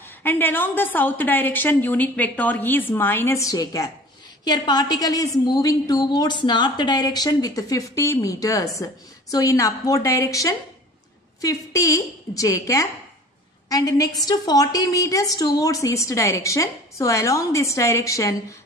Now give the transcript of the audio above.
And along the south direction, unit vector is minus j cap. Here particle is moving towards north direction with 50 meters. So in upward direction 50 j cap, and next 40 meters towards east direction. So along this direction